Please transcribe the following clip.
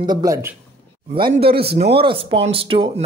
In the blood. When there is no response to